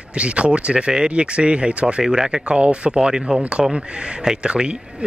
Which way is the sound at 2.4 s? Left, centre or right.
Right.